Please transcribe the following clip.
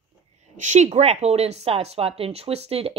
She grappled and sideswiped and twisted